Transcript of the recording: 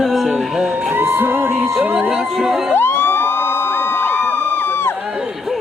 소리 질러줘.